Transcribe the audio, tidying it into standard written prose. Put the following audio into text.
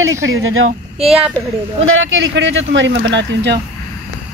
अकेली खड़ी हो जाओ, जाओ। ये यहाँ पे खड़ी हो जाओ। उधर अकेली खड़ी हो जाओ, तुम्हारी मैं बनाती हूँ, जाओ।